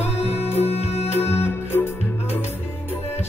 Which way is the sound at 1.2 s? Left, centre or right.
Left.